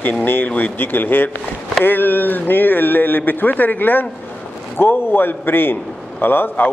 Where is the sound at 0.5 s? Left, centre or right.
Left.